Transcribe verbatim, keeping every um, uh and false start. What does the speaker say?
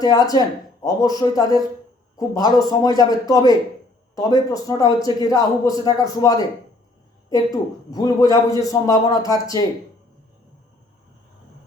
আছেন, অবশ্যই তাদের খুব ভালো সময় যাবে। তবে তবে প্রশ্নটা হচ্ছে কি, রাহু বসে থাকার সুবাদে একটু ভুল বোঝাবুঝির সম্ভাবনা থাকছে।